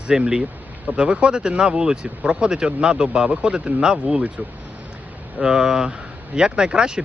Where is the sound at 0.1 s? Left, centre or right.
Centre.